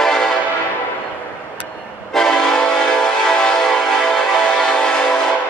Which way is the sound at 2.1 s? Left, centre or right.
Centre.